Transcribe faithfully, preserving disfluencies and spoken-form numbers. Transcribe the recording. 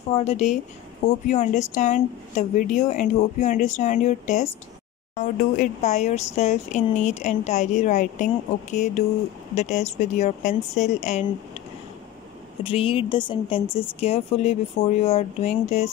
For the day. Hope you understand the video and hope you understand your test. Now do it by yourself in neat and tidy writing. Okay, do the test with your pencil and read the sentences carefully before you are doing this.